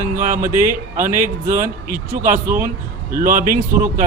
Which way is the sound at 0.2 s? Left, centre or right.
Right.